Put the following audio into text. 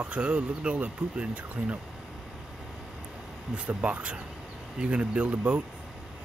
Boxer, oh, look at all the poop they need to clean up. Mr. Boxer, you gonna build a boat?